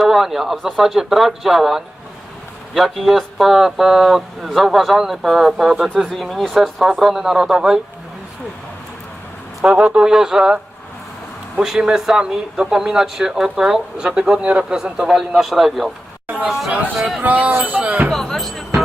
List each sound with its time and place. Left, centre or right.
0.0 s speech: centre
9.7 s speech: centre
16.2 s a sound: right
16.5 s speech: centre
17.2 s speech: right
18.1 s speech: centre